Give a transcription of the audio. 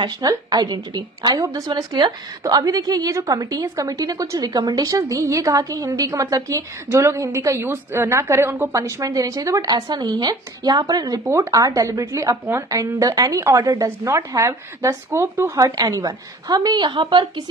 National identity. I hope this one is clear. तो अभी देखिए ये जो कमिटी है, इस कमिटी ने कुछ रिकमेंडेशंस दी, ये कहा कि हिंदी का मतलब कि जो लोग हिंदी का यूज ना करें उनको पनिशमेंट देनी चाहिए, तो बट ऐसा नहीं है। यहाँ पर report are deliberately upon and any order does not have the scope to hurt anyone. हमें यहाँ पर किसी